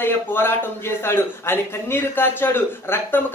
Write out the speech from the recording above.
పోరాటం చేశాడు. ఆయన కన్నీరు కార్చాడు, రక్తం.